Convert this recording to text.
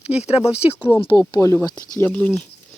Їх треба всіх кругом поопалювати, ті яблуні.